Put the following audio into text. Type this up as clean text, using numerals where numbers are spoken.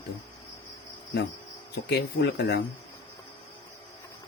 No? So careful ka lang.